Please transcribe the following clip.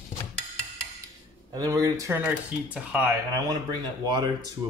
And then we're gonna turn our heat to high, and I wanna bring that water to a